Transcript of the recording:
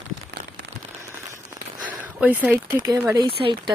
ওই সাইড থেকে এবার এই সাইডটা।